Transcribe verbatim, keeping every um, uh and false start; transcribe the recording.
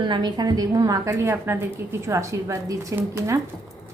আমি এখানে দেখব মা কালী আপনাদেরকে কিছু আশীর্বাদ দিচ্ছেন কিনা।